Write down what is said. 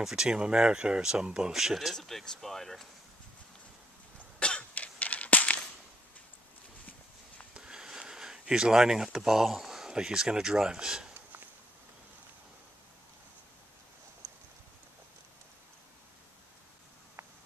For Team America or some bullshit. It is a big spider. He's lining up the ball like he's going to drive it.